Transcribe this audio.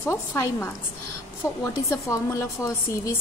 For 5 marks. For what is the formula for CV?